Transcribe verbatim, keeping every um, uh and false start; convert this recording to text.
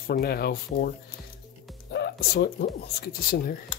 For now, for uh, so well, let's get this in there.